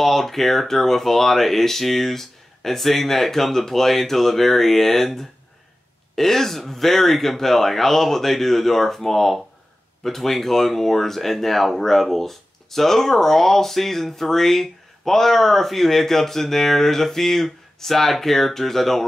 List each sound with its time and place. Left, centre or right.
0.0 s speech: centre